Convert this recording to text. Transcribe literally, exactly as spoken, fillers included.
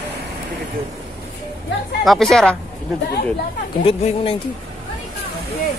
Ngapi sih ra? Gendut gendut. Gendut boy nang ndi?